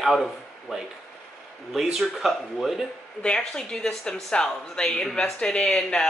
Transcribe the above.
Out of like laser cut wood. They actually do this themselves. They invested in